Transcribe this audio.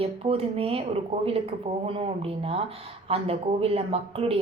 எப்போதுமே ஒரு கோவிலுக்கு போகணும் அப்படின்னா அந்த கோவிலில் மக்களுடைய.